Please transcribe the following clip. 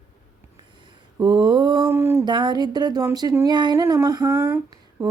ఓం దారిద్ర్యధ్వంసిన్యాయ నమః.